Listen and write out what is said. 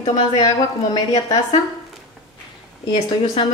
Más de agua, como media taza, y estoy usando